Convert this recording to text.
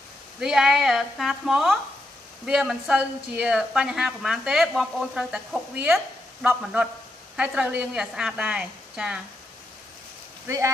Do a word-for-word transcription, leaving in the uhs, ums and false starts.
រីឯផ្កាថ្មវាមិនសូវជាបញ្ហាប្រហែលទេបងប្អូនត្រូវតែខុកវាដប់មីនិតហើយត្រូវលាងវាឲ្យស្អាតដែរចារីឯ។